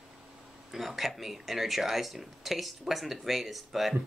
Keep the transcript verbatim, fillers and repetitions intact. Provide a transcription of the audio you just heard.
You know, kept me energized. You know, the taste wasn't the greatest, but.